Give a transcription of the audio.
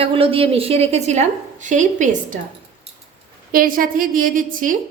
গুলো দিয়ে মিশিয়ে রেখেছিলাম সেই পেস্টটা। এর সাথে দিয়ে দিচ্ছি।